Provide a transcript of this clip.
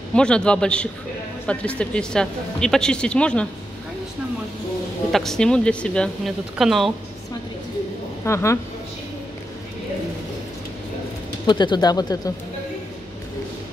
Можно два больших по 350? И почистить можно? Конечно, можно. И так сниму для себя. У меня тут канал. Смотрите. Ага. Вот эту, да, вот эту.